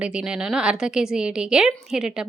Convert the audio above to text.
ನಾನು ಅರ್ಧ ಕೆಜಿ ಏಡಿಗೆ 2.